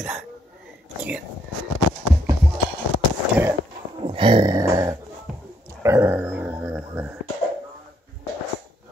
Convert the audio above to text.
Get. Get.